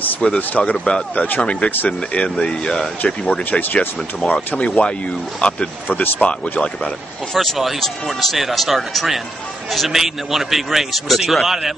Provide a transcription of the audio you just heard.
With us talking about Charming Vixen in the JPMorgan Chase Jessamine tomorrow. Tell me why you opted for this spot. What'd you like about it? Well, first of all, I think it's important to say that I started a trend. She's a maiden that won a big race. We're seeing a lot of that.